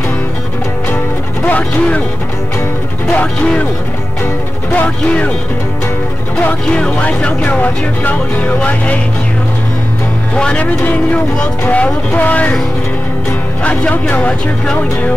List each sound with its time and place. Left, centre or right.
1.4 s speech: left
3.1 s speech: centre
4.7 s speech: centre
6.6 s speech: centre
10.3 s speech: centre
13.7 s speech: centre